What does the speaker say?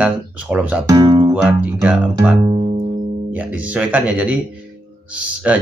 Kolom 1, 2, 3, 4. Ya, disesuaikan ya. Jadi.